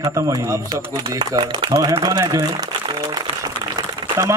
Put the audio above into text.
खत्म हुई। आप सबको देखकर हाँ है कौन है जो है बहुत खुशी मिली। तमाम।